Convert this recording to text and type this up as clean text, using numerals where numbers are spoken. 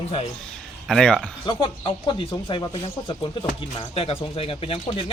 งสัย อันนี้ก็ แล้วคนเอาคนที่สงสัยว่าเป็นหยังคนสกลคือต้องกินหมา แต่ก็สงสัยกันเป็นหยังคนเฮ็ด